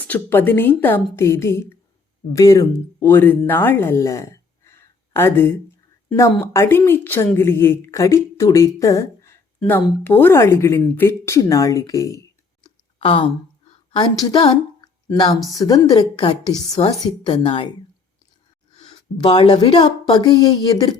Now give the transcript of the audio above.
15ஆம் தேதி வெறும் ஒரு நாள் அல்ல. அது நம் அடிமைச் சங்கிலியை கடித்துடைத்த நம் போராளிகளின் வெற்றி நாழிகை. ஆம், அன்றுதான் நாம் சுதந்திரக் காற்றை சுவாசித்த நாள். வாழவிடா பகையை எதிர்த்து.